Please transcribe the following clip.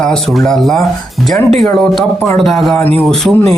ಸುಳ್ಳಲ್ಲ. ಜಂಟಿಗಳು ತಪ್ಪಾಡಿದಾಗ ನೀವು ಸುಮ್ಮನೆ.